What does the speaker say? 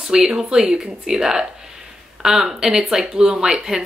Sweet. Hopefully you can see that. And it's like blue and white pin.